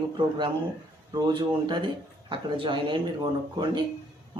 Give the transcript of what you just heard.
Programme రోజు ఉంటుంది. అక్కడ జాయిన్ అయ్యి మీరు కొనుక్కోండి.